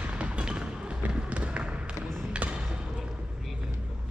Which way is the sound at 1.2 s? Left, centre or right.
Right.